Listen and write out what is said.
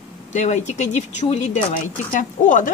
Давайте-ка, девчули, давайте-ка. О, да.